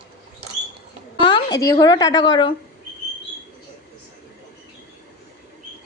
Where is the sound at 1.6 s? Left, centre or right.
Centre.